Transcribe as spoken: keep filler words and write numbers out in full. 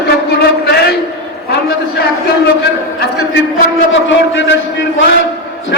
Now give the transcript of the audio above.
যোগ্য লোক নেই বাংলাদেশে। একজন লোকের আজকে তিপ্পান্ন বছর যে দেশটির বয়স।